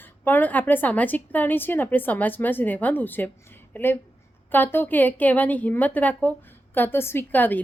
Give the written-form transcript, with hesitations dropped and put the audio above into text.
પણ આપણે સામાજિક પ્રાણી છીએ ને આપણે સમાજમાં જ રહેવાનું છે. એટલે કાં તો કહેવાની હિંમત રાખો, કાં તો સ્વીકારી.